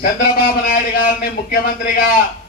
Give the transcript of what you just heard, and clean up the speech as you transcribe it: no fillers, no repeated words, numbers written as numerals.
చంద్రబాబు నాయుడు గారిని ముఖ్యమంత్రిగా.